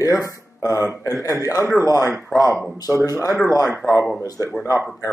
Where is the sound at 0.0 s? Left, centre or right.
Left.